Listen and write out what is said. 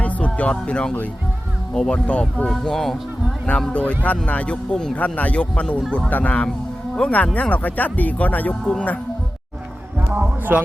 สุดยอดพี่น้องเอ๋ย อบต.ภูฮ่อ นำโดยท่านนายกกุ้ง ท่านนายกมนูญ บุตรนาม โอ้ งานหยังลาวก็จัดดีก็นายกกุ้งนะ ช่วง